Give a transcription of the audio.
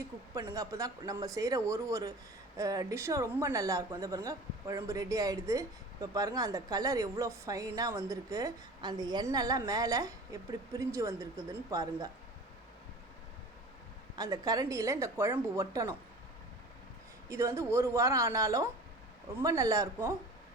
Cook பண்ணுங்கள். அப்போ தான் நம்ம செய்கிற ஒரு ஒரு டிஷ்ஷும் ரொம்ப நல்லாயிருக்கும். அந்த பாருங்கள், குழம்பு ரெடி ஆகிடுது. இப்போ பாருங்கள், அந்த கலர் எவ்வளோ ஃபைனாக வந்திருக்கு. அந்த எண்ணெய்லாம் மேலே எப்படி பிரிஞ்சு வந்திருக்குதுன்னு பாருங்கள். அந்த கரண்டியில் இந்த குழம்பு ஒட்டணும். இது வந்து ஒரு வாரம் ஆனாலும் ரொம்ப நல்லாயிருக்கும்.